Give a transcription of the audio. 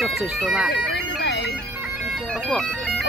Scottish for that. We're in the way. Of what?